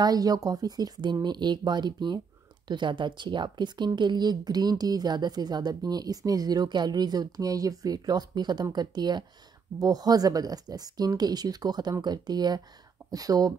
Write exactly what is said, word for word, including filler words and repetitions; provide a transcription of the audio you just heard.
चाय या कॉफ़ी सिर्फ दिन में एक बार ही पिएँ तो ज़्यादा अच्छी है आपकी स्किन के लिए। ग्रीन टी ज़्यादा से ज़्यादा पिएँ, इसमें ज़ीरो कैलोरीज होती हैं, ये वेट लॉस भी ख़त्म करती है, बहुत ज़बरदस्त है, स्किन के इश्यूज़ को ख़त्म करती है। सो।